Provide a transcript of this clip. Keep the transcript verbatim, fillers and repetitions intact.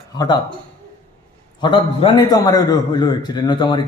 হঠাৎ হঠাৎ ঘুরানেই তো আমার হইলো অ্যাক্সিডেন্ট, নয়তো আমার।